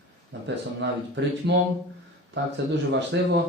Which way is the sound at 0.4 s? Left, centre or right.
Right.